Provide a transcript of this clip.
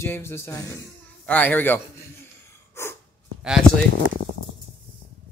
James, this time. All right, here we go. Ashley.